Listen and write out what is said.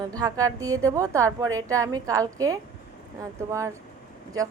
ঢাকা দিয়ে দেবো। তারপর এটা আমি কালকে তোমার যখন।